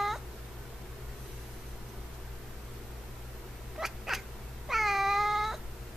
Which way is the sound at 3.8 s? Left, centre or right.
Centre.